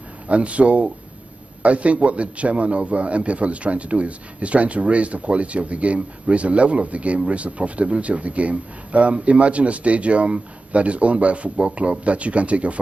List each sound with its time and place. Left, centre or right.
0.3 s a man's voice: right